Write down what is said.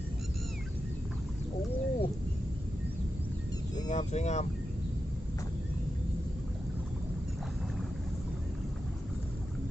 โอ้ สวยงามสวยงาม